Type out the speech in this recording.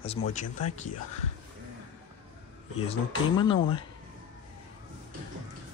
As modinhas tá aqui, ó. E eles não queimam não, né?